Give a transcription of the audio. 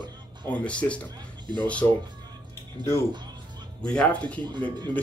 on the system, you know. So, dude, we have to keep.